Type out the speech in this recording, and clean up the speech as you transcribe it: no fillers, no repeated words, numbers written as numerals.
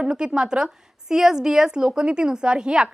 निवडणुकीत मात्र CSDS लोकनीतीनुसार ही.